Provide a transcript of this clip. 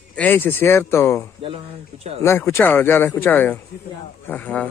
Ey, sí es cierto. ¿Ya los has escuchado? No has escuchado, ya lo he escuchado yo. Ajá.